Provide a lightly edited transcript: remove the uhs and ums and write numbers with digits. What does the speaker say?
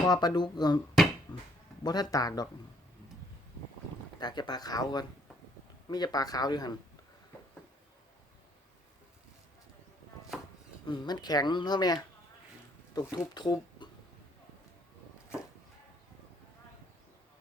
เพราะว่าปลาดุก บ่ทันตากดอก ตากแต่ปลาขาวก่อน มีแต่ปลาขาวอยู่หั่น มันแข็งเนาะแม่ ต้องทุบๆ